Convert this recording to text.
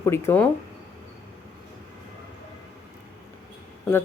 பிடிக்கும். அந்த.